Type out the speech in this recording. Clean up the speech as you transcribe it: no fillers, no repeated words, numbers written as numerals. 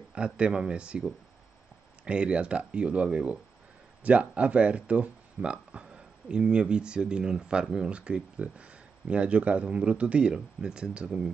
A tema Messico. E in realtà io lo avevo già aperto, ma il mio vizio di non farmi uno script mi ha giocato un brutto tiro, nel senso che mi